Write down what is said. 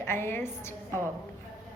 Highest of.